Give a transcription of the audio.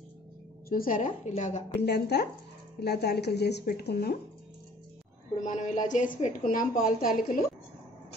చూసారా, ఇలాగా పిండి అంతా ఇలా తాలికలు చేసి పెట్టుకుందాం. ఇప్పుడు మనం ఇలా చేసి పెట్టుకున్నాం పాలు తాలికలు.